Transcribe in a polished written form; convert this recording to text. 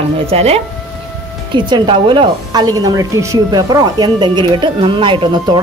എന്ന് വെച്ചാൽ കിച്ചൺ ടവലോ അല്ലെങ്കിൽ നമ്മുടെ ടിഷ്യൂ പേപ്പറോ എന്തെങ്കിലും ഇട്ട് നന്നായിട്ടൊന്ന്.